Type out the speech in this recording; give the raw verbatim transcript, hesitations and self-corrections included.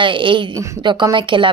এই রকমের খেলা।